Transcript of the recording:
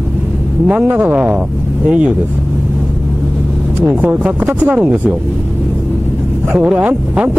真ん中が au です。うん、こういう形があるんですよ。俺、アンテ